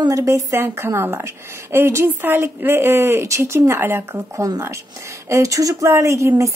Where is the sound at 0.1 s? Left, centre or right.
Right.